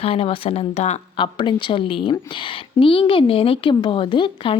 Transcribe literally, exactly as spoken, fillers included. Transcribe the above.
வசனம்தான் அப்படின்னு சொல்லி நீங்கள் நினைக்கும்போது. கண்.